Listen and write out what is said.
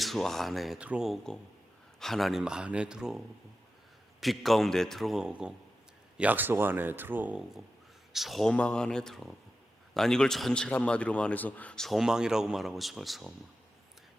예수 안에 들어오고 하나님 안에 들어오고 빛 가운데 들어오고 약속 안에 들어오고 소망 안에 들어오고. 난 이걸 전체 한마디로 말해서 소망이라고 말하고 싶어요. 소망.